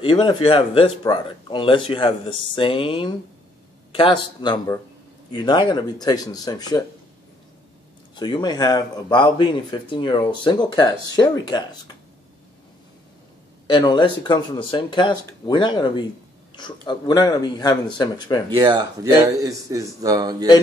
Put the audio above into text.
Even if you have this product, unless you have the same cask number, you're not going to be tasting the same shit. So you may have a Balvenie 15-year-old single cask, sherry cask. And unless it comes from the same cask, we're not going to be having the same experience. Yeah.